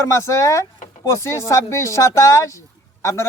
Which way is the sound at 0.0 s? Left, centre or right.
Left.